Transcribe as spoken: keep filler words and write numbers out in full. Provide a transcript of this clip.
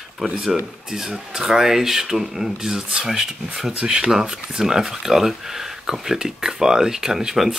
Boah, diese, diese drei Stunden, diese zwei Stunden vierzig Schlaf, die sind einfach gerade komplett die Qual. Ich kann nicht mal ins